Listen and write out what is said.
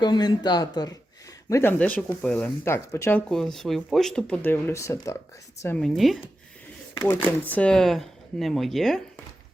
Коментатор. Ми там дещо купили. Так, спочатку свою почту подивлюся. Так, це мені. Потім це не моє.